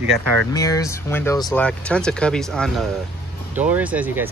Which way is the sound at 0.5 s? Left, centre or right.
Centre.